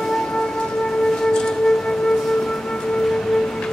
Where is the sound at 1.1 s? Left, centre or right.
Centre.